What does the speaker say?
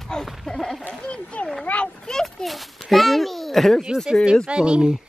Her sister is funny.